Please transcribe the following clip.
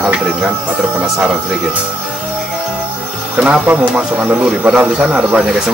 Aldrin kan, Pater penasaran sedikit. Kenapa mau masuk Andanluri? Padahal di sana ada banyak SMA.